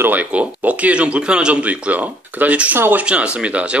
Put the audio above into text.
들어가 있고 먹기에 좀 불편한 점도 있고요. 그다지 추천하고 싶진 않습니다. 제가